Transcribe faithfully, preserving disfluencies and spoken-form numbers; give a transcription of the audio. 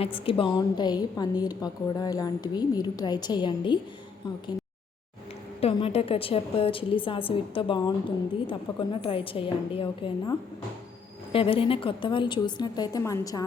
స్నాక్స్కి బాగుంటాయి పన్నీర్ పకోడా ఇలాంటివి. మీరు ట్రై చేయండి. Okay. Tomato ketchup, chilli sauce వీటితో బాగుంటుంది. తప్పకుండా ట్రై చేయండి. ఓకేనా? ఎవరైనా కొత్త వాళ్ళు చూసినట్టయితే మన ఛానల్.